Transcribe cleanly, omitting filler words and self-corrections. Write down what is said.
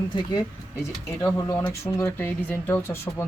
থেকে এই যে এটা হলো অনেক সুন্দর একটা, এই ডিজাইনটাও 450।